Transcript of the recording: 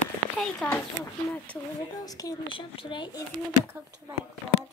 Hey guys, welcome back to Little Bell's Candy Shop today. If you want to come to my vlog,